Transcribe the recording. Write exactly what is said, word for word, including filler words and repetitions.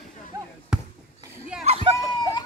Yes.